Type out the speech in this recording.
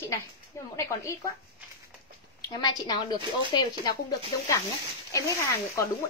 Chị này, nhưng mà mẫu này còn ít quá. Ngày mai chị nào được thì ok, và chị nào không được thì thông cảm nhé. Em hết hàng rồi, còn đúng một.